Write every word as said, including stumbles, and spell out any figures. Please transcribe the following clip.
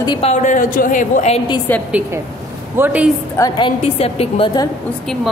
हल्दी पाउडर जो है वो एंटीसेप्टिक है। What is an antiseptic mother? उसकी।